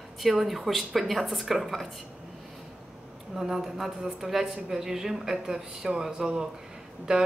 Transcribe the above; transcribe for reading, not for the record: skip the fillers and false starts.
Тело не хочет подняться с кровати. Но надо заставлять себя. Режим — это все залог.